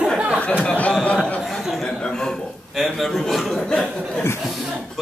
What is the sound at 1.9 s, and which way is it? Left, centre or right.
Speech, centre.